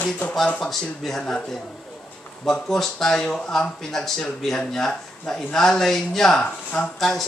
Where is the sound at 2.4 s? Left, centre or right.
Centre.